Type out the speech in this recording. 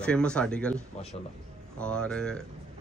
Famous article माशाल्लाह। और।